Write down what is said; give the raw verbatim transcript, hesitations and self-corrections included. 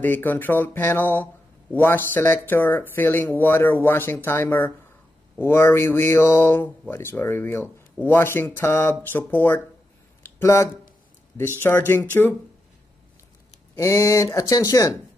The control panel, wash selector, filling water, washing timer, worry wheel, what is worry wheel? Washing tub, support, plug, discharging tube, and attention.